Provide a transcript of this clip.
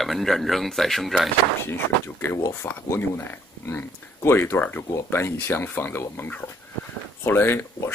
湾战争再生障碍性贫血，就给我法国牛奶，过一段就给我搬一箱放在我门口。后来我。